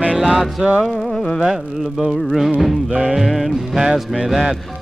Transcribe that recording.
Me lots of elbow room, then pass me that.